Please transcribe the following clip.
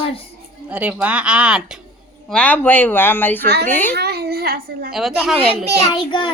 અરે વાહ, 8. વાહ ભાઈ વાહ, મારી છોકરી. હવે તો હા વહેલું છે.